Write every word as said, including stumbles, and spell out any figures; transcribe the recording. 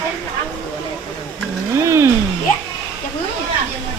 อืม อย่าพึ่ง